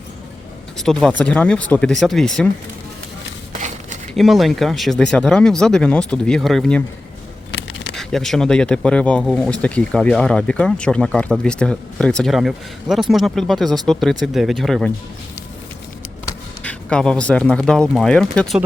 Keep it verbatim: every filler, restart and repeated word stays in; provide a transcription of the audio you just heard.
сто двадцять грамів сто п'ятдесят вісім. І маленька шістдесят грамів за дев'яносто дві гривні. Якщо надаєте перевагу ось такій каві Арабіка, чорна карта двісті тридцять грамів, зараз можна придбати за сто тридцять дев'ять гривень. Кава в зернах Далмайер п'ятсот.